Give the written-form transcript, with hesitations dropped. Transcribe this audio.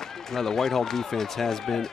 Now the Whitehall defense has been